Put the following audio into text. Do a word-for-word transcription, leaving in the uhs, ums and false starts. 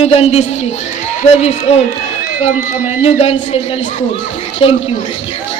Camalaniugan District, twelve years old, from Camalaniugan Central School. Thank you.